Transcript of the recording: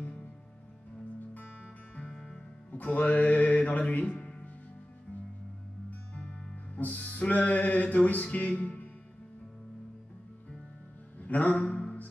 On courait dans la nuit, on saoulait au whisky. L'un